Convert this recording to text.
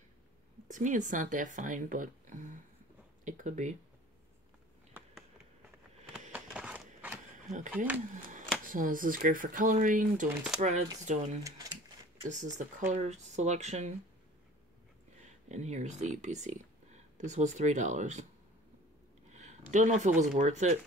To me, it's not that fine, but it could be. Okay, so this is great for coloring, doing spreads, doing... This is the color selection. And here's the UPC. This was $3. Don't know if it was worth it.